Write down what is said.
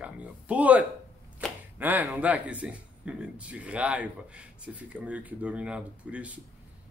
Caminho. Puta! Né? Não dá aquele sentimento de raiva, você fica meio que dominado por isso.